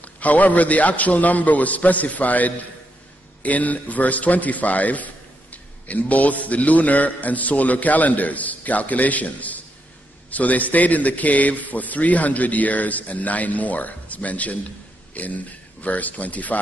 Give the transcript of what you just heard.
However, the actual number was specified in verse 25 in both the lunar and solar calendars calculations. So they stayed in the cave for 300 years and 9 more. It's mentioned in verse 25.